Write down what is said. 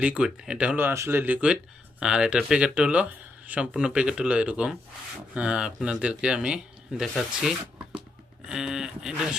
Liquid, এটা হলো আসলে লিকুইড। আর এটার প্যাকেটটা হলো, সম্পূর্ণ প্যাকেট হলো এরকম। আপনাদেরকে আমি দেখাচ্ছি। এটা।